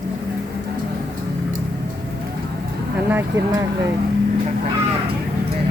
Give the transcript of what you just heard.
อันน่ากินมากเลย